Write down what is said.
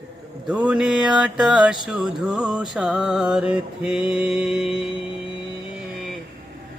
দুনিয়াটা শুধু স্বার্থে।